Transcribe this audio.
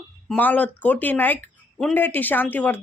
Maloth Koti Naik, Undeti Shantivardhan.